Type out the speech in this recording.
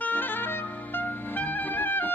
(no speech)